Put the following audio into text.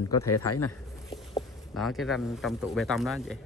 Có thể thấy nè. Đó, cái ranh trong trụ bê tông đó anh chị.